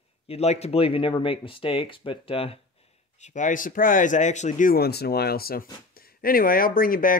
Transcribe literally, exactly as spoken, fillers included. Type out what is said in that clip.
You'd like to believe you never make mistakes, but uh, surprise, surprise, I actually do once in a while. So anyway, I'll bring you back.